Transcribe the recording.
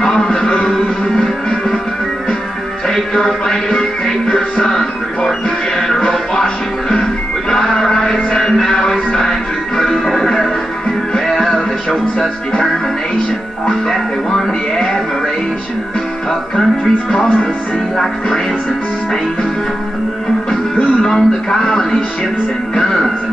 On the move. Take your blanket, take your son, report to General Washington. We've got our rights and now it's time to prove. Well, they showed such determination that they won the admiration of countries across the sea like France and Spain, who loaned the colony ships and guns.